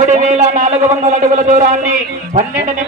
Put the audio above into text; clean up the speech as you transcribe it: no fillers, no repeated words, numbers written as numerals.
3400 అడుగుల దూరాన్ని 12.